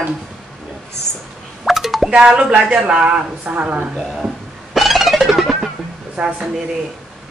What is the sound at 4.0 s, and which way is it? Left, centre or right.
Speech, centre.